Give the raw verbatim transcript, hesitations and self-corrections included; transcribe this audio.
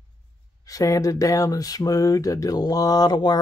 Sanded down and smoothed. I did a lot of wire.